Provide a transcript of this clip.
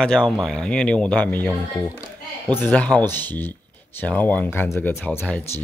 大家要买啊，因为连我都还没用过，我只是好奇想要玩玩看这个炒菜机。